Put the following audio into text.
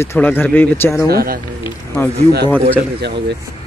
थोड़ा घर पे भी बच्चे आ रहे होंगे। हाँ, व्यू बहुत अच्छा है।